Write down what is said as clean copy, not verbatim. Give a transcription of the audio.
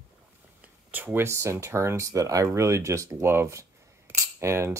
Twists and turns that I really just loved. And